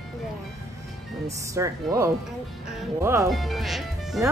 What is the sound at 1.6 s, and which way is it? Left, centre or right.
A woman's voice, centre.